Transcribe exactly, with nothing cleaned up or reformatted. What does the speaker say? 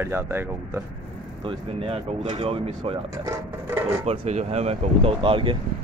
जाता है कबूतर, तो इसमें नया कबूतर जो अभी मिस हो जाता है। तो ऊपर से जो है मैं कबूतर उतार के।